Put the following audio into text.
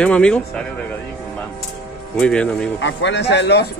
Llama, amigo? Cesario Delgadillo Guzmán. Muy bien, amigo. Acuérdense, los